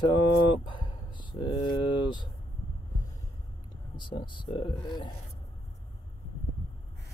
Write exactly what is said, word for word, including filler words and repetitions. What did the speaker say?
Top says, what's that say?